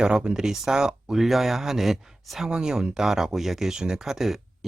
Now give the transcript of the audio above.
여러분들이 쌓아 올려야 하는 상황이 온다라고 이야기해주는 카드인